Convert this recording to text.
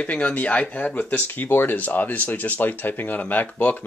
Typing on the iPad with this keyboard is obviously just like typing on a MacBook.